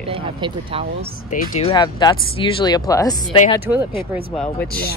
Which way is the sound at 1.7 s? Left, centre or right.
Centre.